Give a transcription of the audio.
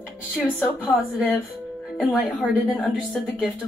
She was so positive and lighthearted and understood the gift of